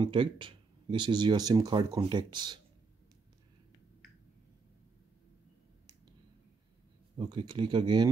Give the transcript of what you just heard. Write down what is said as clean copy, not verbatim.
Contact. This is your SIM card contacts. Okay, click again.